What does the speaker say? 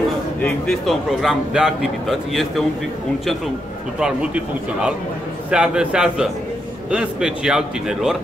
Există un program de activități, este un centru cultural multifuncțional, se adresează în special tinerilor.